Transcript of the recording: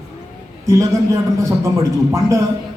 തിലകൻ ചേട്ടന്റെ ശബ്ദം പഠിച്ചു. പണ്ട്.